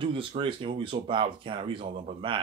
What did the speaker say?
Do disgrace the movie so bad with Keanu Reeves on them, but man,